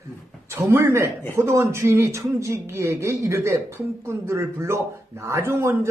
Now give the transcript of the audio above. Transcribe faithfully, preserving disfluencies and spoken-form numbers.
저물매 포도원 주인이 청지기에게 이르되 품꾼들을 불러 나중.